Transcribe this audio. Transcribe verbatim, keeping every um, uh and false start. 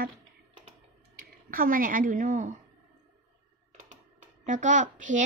เข้ามาใน Arduino แล้วก็ paste.